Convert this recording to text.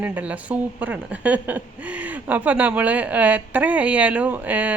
ഉണ്ടല്ലോ, സൂപ്പറാണ്. അപ്പോൾ നമ്മൾ എത്രയായാലും.